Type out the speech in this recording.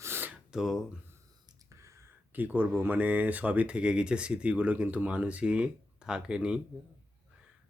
তো কী করব, মানে সবই থেকে গেছে স্মৃতিগুলো, কিন্তু মানুষই থাকেনি।